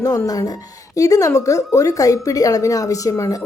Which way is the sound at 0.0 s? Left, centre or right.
Left.